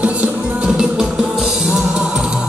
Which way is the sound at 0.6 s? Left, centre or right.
Centre.